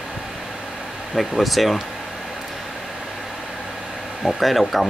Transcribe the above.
Đây có Vercel một cái đầu còng.